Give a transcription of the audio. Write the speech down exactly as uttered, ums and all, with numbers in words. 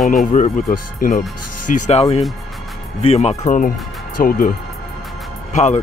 On over it with us in a Sea Stallion via my colonel. Told the pilot.